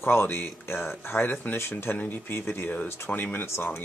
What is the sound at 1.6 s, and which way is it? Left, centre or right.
Speech, left.